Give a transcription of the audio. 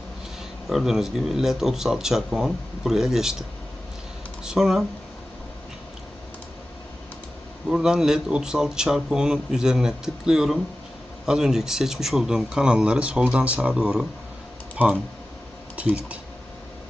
Gördüğünüz gibi LED 36 x 10 buraya geçti. Sonra buradan LED 36 x 10'un üzerine tıklıyorum. Az önceki seçmiş olduğum kanalları soldan sağa doğru pan, tilt.